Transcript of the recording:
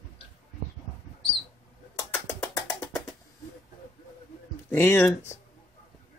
Dance.